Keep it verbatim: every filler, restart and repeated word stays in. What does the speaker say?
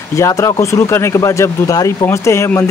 यात्रा को शुरू करने के बाद जब दुधारी पहुंचते हैं मंदिर।